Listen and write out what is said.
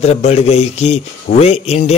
बढ़ गई कि वे इंडियन।